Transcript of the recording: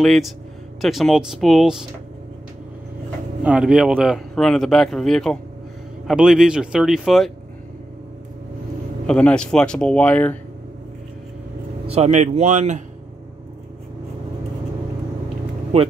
Leads. Took some old spools to be able to run to the back of a vehicle. I believe these are 30 foot with a nice flexible wire. So I made one with